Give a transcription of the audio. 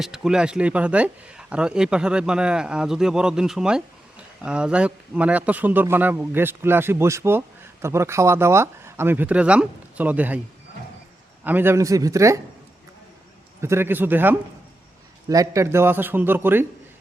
গেস্টগুলো আসলে এই পাশে দেয়, আর এই পাশের মানে যদিও বড় দিন সময়, যাই হোক মানে এত সুন্দর মানে গেস্টগুলো আসি বসবো, তারপরে খাওয়া দাওয়া। আমি ভিতরে যাম, চলো দেখাই। আমি যাবি নিচ্ছি ভিতরে, ভিতরে কিছু দেখাম। লাইট টাইট দেওয়া আছে সুন্দর করে।